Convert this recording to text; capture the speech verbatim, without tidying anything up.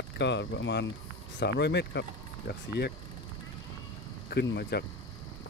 ก็ประมาณสามร้อยเมตรครับจากสี่แยก ขึ้นมาจาก